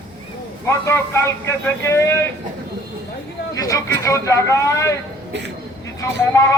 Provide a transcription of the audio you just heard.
গতকালকে থেকে কিছু কিছু জায়গায় কিছু বোমা।